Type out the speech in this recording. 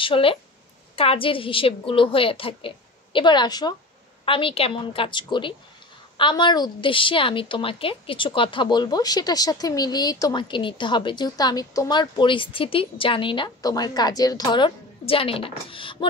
আসলে কাজের হিসেবগুলো হয়ে থাকে। এবার আসো আমি কেমন কাজ করি। আমার উদ্দেশ্যে আমি তোমাকে কিছু কথা বলবো, সেটার সাথে মিলিয়েই তোমাকে নিতে হবে, যেহেতু আমি তোমার পরিস্থিতি জানি না, তোমার কাজের ধরন জানি না।